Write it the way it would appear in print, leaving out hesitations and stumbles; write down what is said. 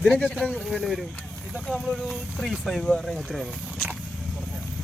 ഇതിനൊക്കെ എത്ര വില വരും? ഇതൊക്കെ നമ്മളൊരു 3-5 റേഞ്ച്. അത്രയാണോ?